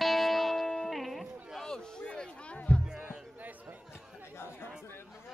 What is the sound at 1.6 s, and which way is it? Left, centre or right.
Music, centre.